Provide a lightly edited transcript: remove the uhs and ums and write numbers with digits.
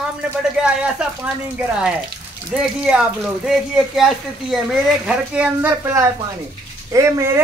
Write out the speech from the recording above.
काम निपट गया, ऐसा पानी गिरा है। देखिए आप लोग, देखिए क्या स्थिति है। मेरे घर के अंदर पिला है पानी, ये मेरे।